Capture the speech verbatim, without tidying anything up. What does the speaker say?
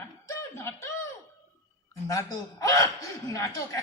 নাটক। নাটক। আহ! নাটক।